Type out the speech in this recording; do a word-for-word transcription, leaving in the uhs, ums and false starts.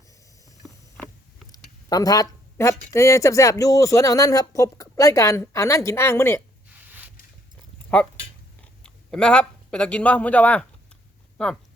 ตำถาดนะครับแซ่บๆอยู่สวนเอานั่นครับ พบรายการอ่าวนั่นกินอ้างมื้อนี้ ครับ เห็นไหมครับเป็นตะกินบ่มึงจะว่า ครับ